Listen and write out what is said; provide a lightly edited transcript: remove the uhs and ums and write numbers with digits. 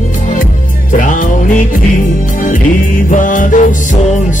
Trawniki, liwady w słońcu.